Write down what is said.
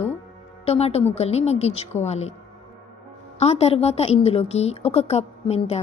Tomato ముక్కల్ని మగ్గించుకోవాలి. ఆ తర్వాత ఇందులోకి ఒక కప్ మెంతాకు.